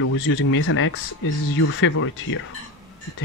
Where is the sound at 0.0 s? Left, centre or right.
Left.